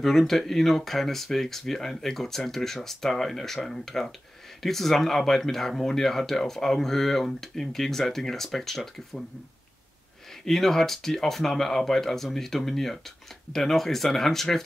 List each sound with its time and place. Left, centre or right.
0.0 s speech: centre
10.4 s speech: centre